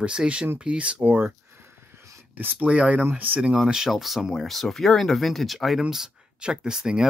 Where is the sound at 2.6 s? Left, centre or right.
Right.